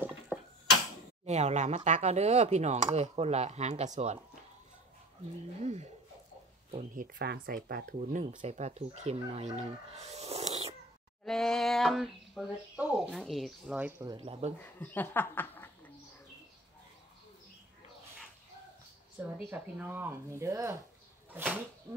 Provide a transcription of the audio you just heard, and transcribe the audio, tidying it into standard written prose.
แล้วล่ะ มาตักเอาเด้อพี่น้องเอ้ย คนละหางกระสอน ป่นเห็ดฟางใส่ปลาทูนึ่ง ใส่ปลาทูเค็มหน่อยหนึ่ง แลม เปิดตู้ นางเอกร้อยเปิดละเบิ่ง สวัสดีค่ะพี่น้อง นี่เด้อ แต่ทีนี้